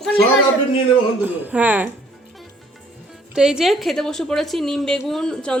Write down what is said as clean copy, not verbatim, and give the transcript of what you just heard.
সব আপডেট নিয়ে নেবো ওখান থেকে। হ্যাঁ, তো এই যে খেতে বসে পড়েছি, নিম বেগুন।